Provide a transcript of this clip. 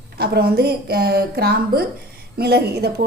அப்புறம் வந்து கிராம்பு, மிளகு இதை.